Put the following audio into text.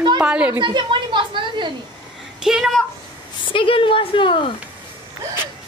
पाल्यो नि। म नि बसमा त थियो नि। थिएन, म सेकेन्ड बसमा हो।